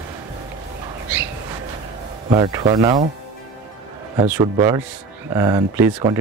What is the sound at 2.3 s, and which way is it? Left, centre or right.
Speech, centre.